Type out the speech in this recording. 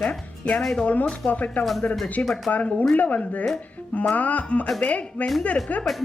ஏன்னா இது ஆல்மோஸ்ட் பர்ஃபெக்டாக வந்துருந்துச்சு. பட் பாருங்கள், உள்ளே வந்து வெந்திருக்கு, பட்.